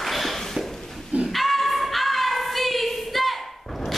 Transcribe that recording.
S-I-C, stay.